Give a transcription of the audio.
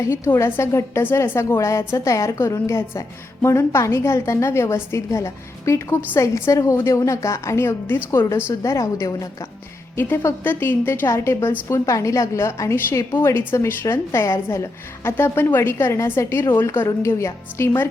थोडासा घट्टसर असा गोळा याचा तयार करून घ्यायचा आहे, म्हणून पाणी घालताना व्यवस्थित घाला. पीठ खूप सैलसर होऊ देऊ नका आणि अगदीच कोरडंसुद्धा राहू देऊ नका. इथे फक्त 3 ते 4 टेबलस्पून पाणी लागलं आणि शेपू वडीचं मिश्रण तयार झालं. आता आपण वडी करण्यासाठी रोल करून घेऊया. स्टीमर.